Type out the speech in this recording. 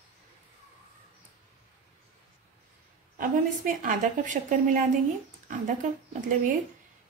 अब हम इसमें आधा कप शक्कर मिला देंगे। आधा कप मतलब ये